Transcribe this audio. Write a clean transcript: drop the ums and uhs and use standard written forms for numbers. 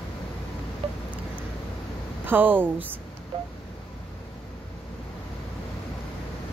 Pose.